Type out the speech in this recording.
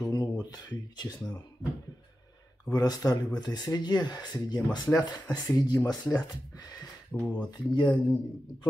Ну вот, честно, вырастали в этой среде, среди маслят, среди маслят. Вот. Я